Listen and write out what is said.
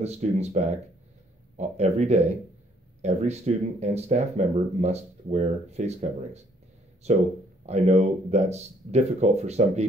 The students back every day. Every student and staff member must wear face coverings. So I know that's difficult for some people.